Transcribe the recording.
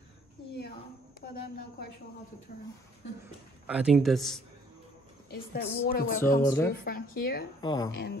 Yeah, but I'm not quite sure how to turn. I think that's Is that water will come through from here and